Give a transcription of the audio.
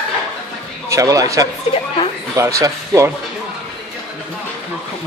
Show her later. Embarrass her. Go on.